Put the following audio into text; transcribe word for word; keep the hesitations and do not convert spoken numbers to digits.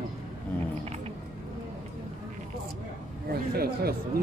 嗯。还有还有红。